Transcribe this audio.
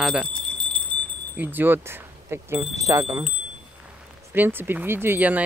Надо. Идет таким шагом. В принципе, видео я на